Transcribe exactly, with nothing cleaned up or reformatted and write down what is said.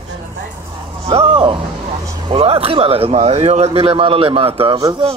לא, הוא לא יתחיל ללכת, מה, יורד מלמעלה למטה וזהו.